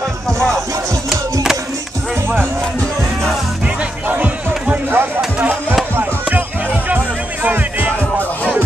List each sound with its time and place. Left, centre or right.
0.3 s music: centre
4.1 s music: right